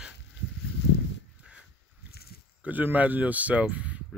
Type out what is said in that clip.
Could you imagine yourself